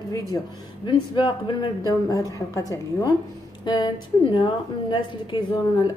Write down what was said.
الفيديو. بالنسبة قبل ما نبداو هذه الحلقة تاع اليوم، نتمنى من الناس اللي كيزورونا.